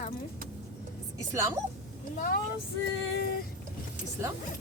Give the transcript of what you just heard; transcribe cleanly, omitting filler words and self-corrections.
Z islamu? No, z Islam?